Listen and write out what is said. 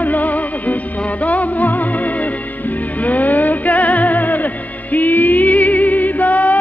Alors je sens dans moi mon cœur qui bat.